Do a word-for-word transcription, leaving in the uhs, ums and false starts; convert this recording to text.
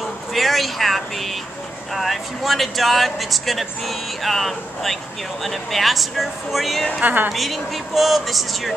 Very happy. Uh, if you want a dog that's going to be um, like, you know, an ambassador for you, Uh-huh. meeting people, this is your